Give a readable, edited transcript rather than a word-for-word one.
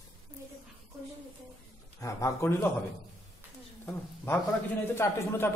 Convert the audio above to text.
হ্যাঁ, ভাগ করে নিলেও হবে, তাই না? ভাগ করা কিছু নেই তো, চারটে শূন্য চারটে।